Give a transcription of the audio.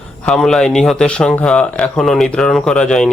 হামলায় নিহতের সংখ্যা এখনও নির্ধারণ করা যায়নি।